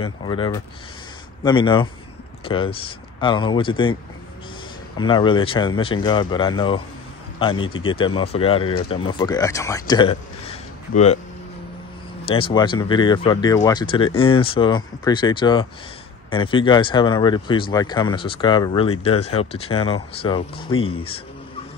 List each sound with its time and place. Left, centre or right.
0.0 s speech: centre
4.9 s speech: centre
12.3 s speech: centre